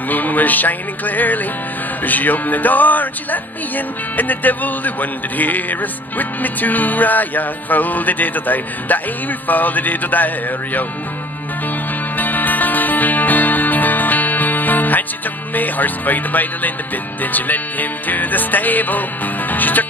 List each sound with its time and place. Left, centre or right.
0.1 s music: left
12.2 s music: left